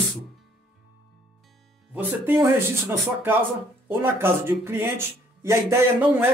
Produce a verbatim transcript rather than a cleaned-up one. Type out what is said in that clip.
Você tem um registro na sua casa ou na casa de um cliente e a ideia não é